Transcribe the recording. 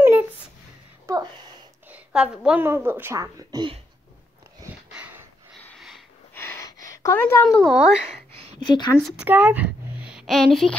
Minutes, but we'll have one more little chat. Comment down below if you can subscribe, and if you